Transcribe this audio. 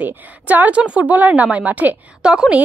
চারজন ফুটবলার নামায় মাঠে। তখনই।